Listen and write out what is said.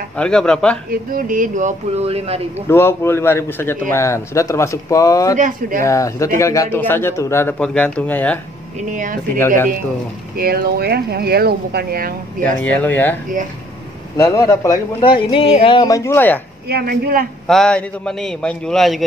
Harga berapa? Itu di 25.000. 25.000 saja teman. Sudah termasuk pot. Sudah. Ya, sudah tinggal gantung saja tuh. Udah ada pot gantungnya ya. Ini yang tinggal gantung. Yellow ya, yang yellow bukan yang biasa. Yang yellow ya. Iya. Lalu ada apa lagi Bunda? Ini manjula ya? Iya, manjula. Ah, ini teman nih, manjula juga.